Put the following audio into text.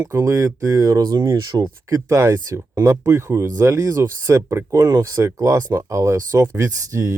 Коли ти розумієш, що в китайців напихують залізо, все прикольно, все класно, але софт відстій.